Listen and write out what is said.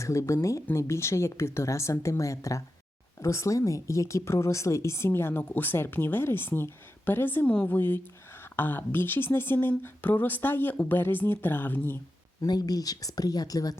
Глибини не більше як 1,5 см. Рослини, які проросли із сім'янок у серпні-вересні, перезимовують, а більшість насінин проростає у березні-травні. Найбільш сприятлива